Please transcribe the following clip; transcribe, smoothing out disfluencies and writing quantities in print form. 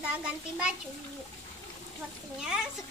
Udah ganti baju. Sepertinya.